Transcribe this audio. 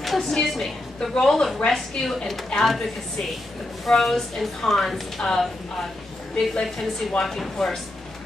Excuse me, the role of rescue and advocacy, the pros and cons of Biglegs Tennessee Walking Horse.